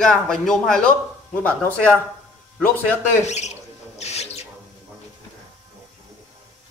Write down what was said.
Vành nhôm hai lớp, nguyên bản theo xe, lốp CST.